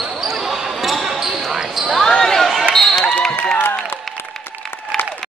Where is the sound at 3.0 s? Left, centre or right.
Left.